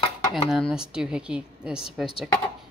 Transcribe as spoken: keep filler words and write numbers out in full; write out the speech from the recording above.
And then this doohickey is supposed to